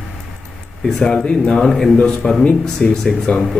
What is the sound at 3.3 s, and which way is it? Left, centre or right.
Speech, left.